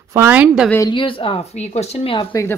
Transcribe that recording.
Find the values of, ये question में आपको एक।